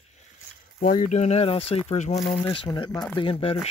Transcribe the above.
While you're doing that, I'll see if there's one on this one that might be in better